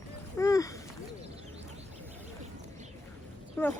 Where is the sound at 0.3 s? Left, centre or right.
Centre.